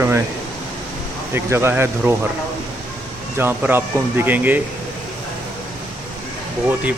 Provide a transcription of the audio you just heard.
में एक जगह है धरोहर, जहाँ पर आपको दिखेंगे बहुत ही।